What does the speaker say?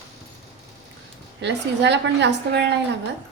याला शिजायला पण जास्त वेळ नाही लागत.